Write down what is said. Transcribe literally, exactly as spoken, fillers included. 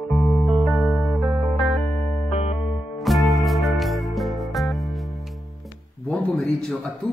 Buon pomeriggio a tutti.